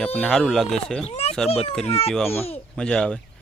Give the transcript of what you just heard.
આપણને સારું લાગે છે શરબત કરીને પીવામાં મજા આવે.